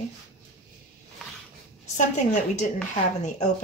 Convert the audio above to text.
Something that we didn't have in the open.